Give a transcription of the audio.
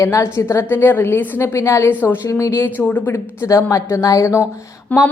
എന്നാൽ ചിത്രത്തിന്റെ റിലീസിന് പിന്നാലെ സോഷ്യൽ മീഡിയയെ ചൂടുപിടിപ്പിച്ചത് മറ്റൊന്നായിരുന്നു.